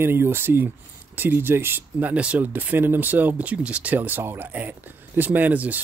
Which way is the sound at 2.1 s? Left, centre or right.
Centre.